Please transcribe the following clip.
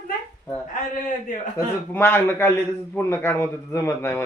हा. अरे देवा. तसं मागणं काढले तसंच पूर्ण काढ म्हणतो तर जमत नाही.